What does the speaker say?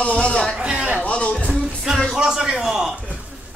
ワード。力殺しとけよ。